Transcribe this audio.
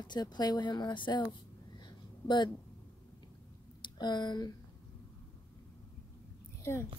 To play with him myself. But yeah.